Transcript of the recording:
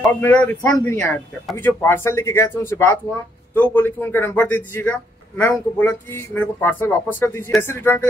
और मेरा रिफंड भी नहीं आया अभी तक। अभी जो पार्सल लेके गए थे उनसे बात हुआ तो वो बोले कि उनका नंबर दे दीजिएगा। मैं उनको बोला कि मेरे को पार्सल वापस कर दीजिए। जैसे रिटर्न।